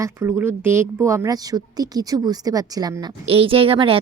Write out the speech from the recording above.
ফুলগুলো দেখবো আমরা সত্যি কিছু বুঝতে পারছিলাম না। এই জায়গা আমার।